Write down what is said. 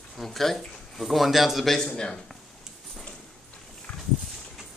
Okay, we're going down to the basement now.